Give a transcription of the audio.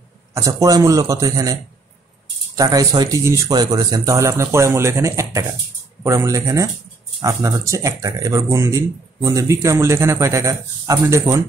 আচ্ছা, ক্রয় মূল্য কত এখানে? টাকায় 6টি জিনিস ক্রয় করেছেন, তাহলে আপনার ক্রয় মূল্য এখানে 1 টাকা, ক্রয় মূল্য এখানে আপনার হচ্ছে 1 টাকা। এবার গুণ দিন, গুণ দিন বিক্রয় মূল্য এখানে কয় টাকা? আপনি দেখুন।